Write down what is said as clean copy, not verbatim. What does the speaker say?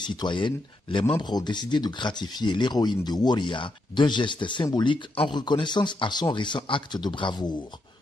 Citoyenne, les membres ont décidé de gratifier l'héroïne de Woria d'un geste symbolique en reconnaissance à son récent acte de bravoure.